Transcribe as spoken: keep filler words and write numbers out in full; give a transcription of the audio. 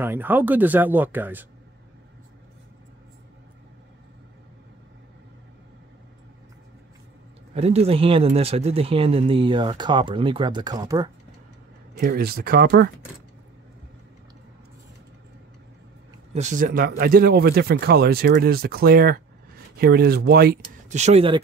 How good does that look, guys? I didn't do the hand in this. I did the hand in the uh, copper. Let me grab the copper. Here is the copper. This is it. Now, I did it over different colors. Here it is, the clear. Here it is, white. To show you that it